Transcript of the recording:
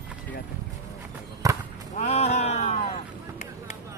ঠিক আছে।